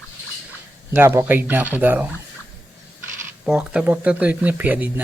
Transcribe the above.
ગા પકડી જ નાખું તારો. પોકતા પોકતા તો એકને ફેરી જ.